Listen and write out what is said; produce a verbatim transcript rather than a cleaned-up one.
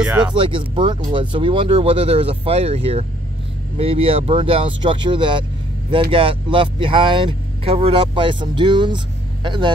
Yeah. This looks like it's burnt wood, so we wonder whether there is a fire here. Maybe a burned down structure that then got left behind, covered up by some dunes, and then